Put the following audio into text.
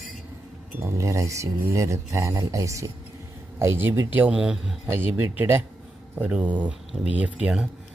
വലിയൊരു IC, വലിയൊരു panel IC, IGBT ആവുമോ? IGBTയുടെ ഒരു VFD ആണ്.